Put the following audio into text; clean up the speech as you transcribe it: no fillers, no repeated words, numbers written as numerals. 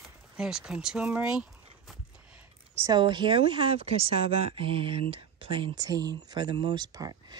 There's contumely. So here we have cassava and plantain for the most part.